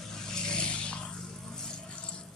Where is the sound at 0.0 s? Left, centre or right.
Centre.